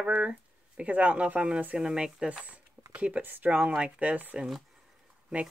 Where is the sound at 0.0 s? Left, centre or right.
Right.